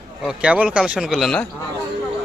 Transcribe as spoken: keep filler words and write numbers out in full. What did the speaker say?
ও, কেবল collection করলেন না?